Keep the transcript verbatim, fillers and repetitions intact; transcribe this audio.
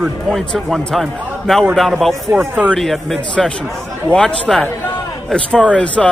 Points at one time. Now we're down about four thirty at mid-session. Watch that. As far as uh,